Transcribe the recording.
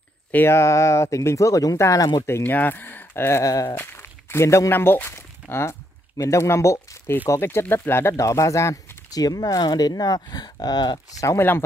Thì tỉnh Bình Phước của chúng ta là một tỉnh miền Đông Nam Bộ. Đó, miền Đông Nam Bộ thì có cái chất đất là đất đỏ bazan chiếm đến 65%.